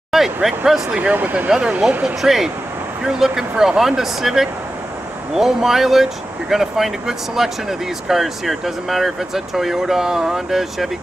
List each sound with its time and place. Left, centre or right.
0.1 s speech: centre
1.1 s speech: right
2.2 s speech: centre